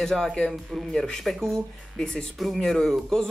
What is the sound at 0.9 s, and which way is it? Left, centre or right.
Speech, centre.